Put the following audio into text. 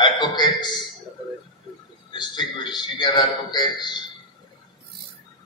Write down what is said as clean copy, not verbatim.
Advocates, distinguished senior advocates,